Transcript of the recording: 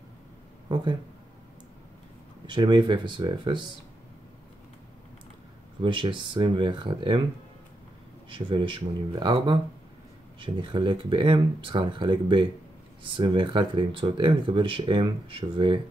אוקיי. כשאני מעיף 0 ו-0, נקבל ש-21m שווה ל-84. כשאני אחלק ב-m, סליחה, אני אחלק ב-21 כדי למצוא את m, נקבל ש-m שווה.